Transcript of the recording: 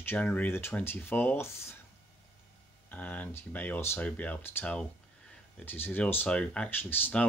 January the 24th, and you may also be able to tell that it is also actually snowing.